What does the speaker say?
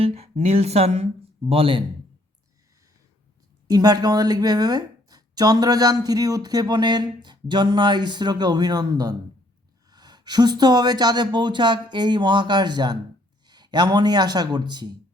Nielsen বলেন। Invert কমাতে লিখবে এভাবে, চন্দ্রযান 3 উৎক্ষেপণের জন্য ইসরোকে অভিনন্দন। সুস্থভাবে চাঁদে পৌঁছাক এই মহাকাশযান, এমনই আশা করছি।